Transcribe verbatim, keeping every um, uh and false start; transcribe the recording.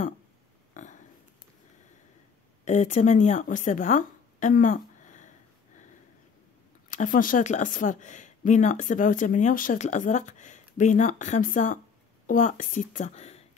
ثمانية وسبعة، أما عفوا الشريط الأصفر بين سبعة وثمانية، والشريط الأزرق بين خمسة وستة.